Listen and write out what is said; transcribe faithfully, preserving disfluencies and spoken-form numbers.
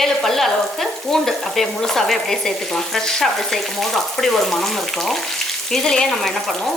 ஏழு பல்லு அளவுக்கு பூண்டு அப்படியே முழுசாகவே அப்படியே சேர்த்துக்கலாம். ஃப்ரெஷ்ஷாக அப்படியே சேர்க்கும் போது அப்படி ஒரு மனம் இருக்கும். இதுலேயே நம்ம என்ன பண்ணுவோம்,